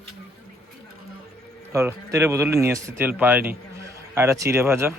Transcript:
ধরো তেলের বোতলে নিয়ে এসছি, তেল পাইনি। আর একটা চিড়ে ভাজা।